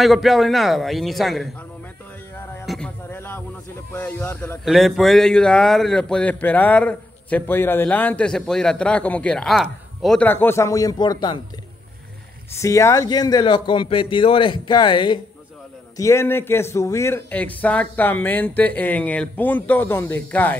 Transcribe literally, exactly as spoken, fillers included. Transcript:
Hay golpeado ni nada, y ni sangre. Al momento de llegar allá a la pasarela, uno sí le puede ayudar de la cabeza. Le puede ayudar, le puede esperar, se puede ir adelante, se puede ir atrás, como quiera. Ah, otra cosa muy importante. Si alguien de los competidores cae, tiene que subir exactamente en el punto donde cae.